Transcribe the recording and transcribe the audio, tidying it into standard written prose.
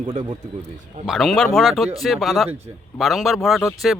গোটা ভর্তি করে দিয়েছে। বারংবার ভরাট হচ্ছে, বাধা ফেলছে। বারংবার ভরাট হচ্ছে।